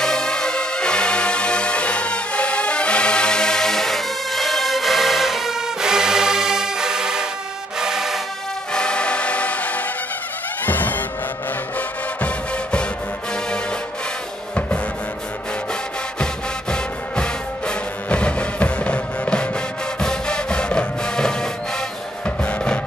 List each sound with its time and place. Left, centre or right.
0.0 s music: centre
8.7 s music: centre
16.7 s music: centre